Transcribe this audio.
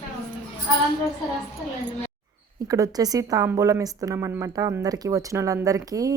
ఇక్కడ వచ్చేసి తాంబూలం ఇస్తున్నాం అనమాట అందరికీ, వచ్చిన వాళ్ళందరికీ.